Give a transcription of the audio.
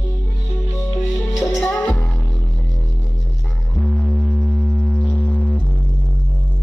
Tutamam.